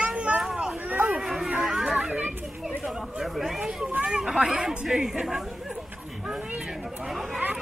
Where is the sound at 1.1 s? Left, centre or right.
Centre.